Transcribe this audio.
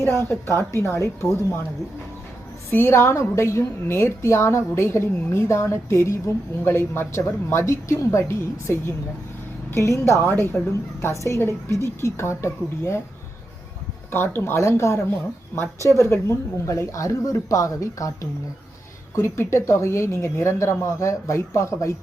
சீராக காட்டினாலே போதுமானது. சீரான உடையும் நேர்த்தியான உடைகளின் மீதான தெரிவும் உங்களை மற்றவர் மதிக்கும்படி செய்யுங்க. கிழிந்த ஆடைகளும் தசைகளை பிதுக்கி காட்டும் அலங்காரமும் மற்றவர்கள் முன் உங்களை அருவருப்பாகவே காட்டுங்க. குறிப்பிட்ட தொகையை நீங்கள் நிரந்தரமாக வைப்பாக.